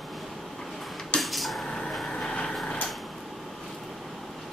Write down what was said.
(no speech)